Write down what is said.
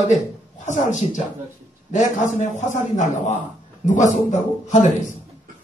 돼? 화살 시자. 내 가슴에 화살이 날라와. 누가 쏜다고? 하늘에서.